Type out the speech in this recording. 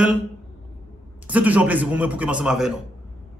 Se toujou yon plezi pou mwen pou ke m ansanm avè nou.